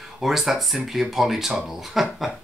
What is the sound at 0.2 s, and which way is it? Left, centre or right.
Speech, centre.